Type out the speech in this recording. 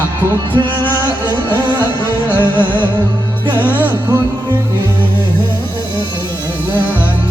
พบเธอ เด้อคน งาน